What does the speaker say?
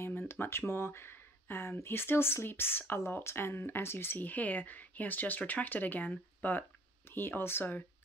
Much more. He still sleeps a lot, and as you see here, he has just retracted again, but he also